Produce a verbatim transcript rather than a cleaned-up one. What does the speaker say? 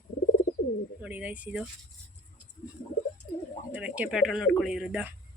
ನೋಡಿ ಗೈಸ್, ಇದು ರೆಕ್ಕೆ ಪ್ಯಾಟ್ರನ್ ನೋಡ್ಕೊಳ್ಳಿ ಇದ್ರದ್ದು.